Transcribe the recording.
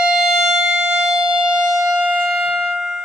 (no speech)